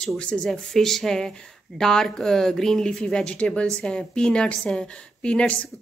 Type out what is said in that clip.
Sources है, fish है, dark green leafy vegetables हैं, पीनट्स हैं। पीनट्स।